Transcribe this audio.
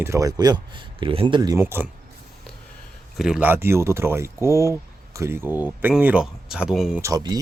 들어가 있고요. 그리고 핸들 리모컨, 그리고 라디오도 들어가 있고, 그리고 백미러 자동 접이.